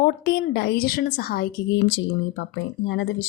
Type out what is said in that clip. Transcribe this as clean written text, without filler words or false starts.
Protein digestion സഹായിക്കുകയും ചെയ്യും ഈ പപ്പൈൻ. ഞാനത്.